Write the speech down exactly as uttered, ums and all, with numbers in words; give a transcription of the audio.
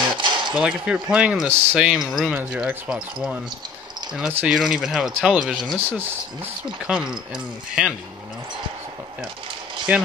But like if you're playing in the same room as your Xbox One, and let's say you don't even have a television, this is this would come in handy, you know. So yeah. Again,